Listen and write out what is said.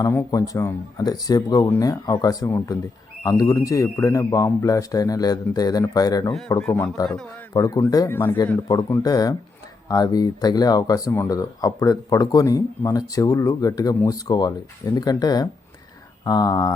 మనము కొంచెం అంటే సేఫ్గా ఉండే అవకాశం ఉంటుంది. అందు గురించి ఎప్పుడైనా బాంబ్ బ్లాస్ట్ అయినా లేదంటే ఏదైనా ఫైర్ అయినా పడుకోమంటారు. పడుకుంటే మనకి ఏంటంటే పడుకుంటే అవి తగిలే అవకాశం ఉండదు. అప్పుడే పడుకొని మన చెవులు గట్టిగా మూసుకోవాలి. ఎందుకంటే.